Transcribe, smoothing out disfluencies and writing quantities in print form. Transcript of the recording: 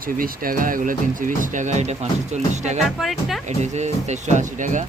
320 টাকা, এগুলো 320 টাকা, এটা 540 টাকা। তারপরেরটা? এটা হচ্ছে 480 টাকা।